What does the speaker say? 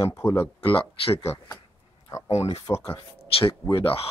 Pull a Glock trigger. I only fuck a chick with a